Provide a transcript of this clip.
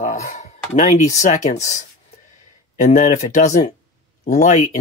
90 seconds. And then if it doesn't light in